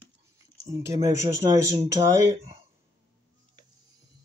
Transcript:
Okay, make sure it's nice and tight.